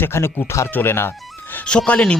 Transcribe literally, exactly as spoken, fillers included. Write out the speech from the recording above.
সেখানে কুঠার চলে না। সকালে।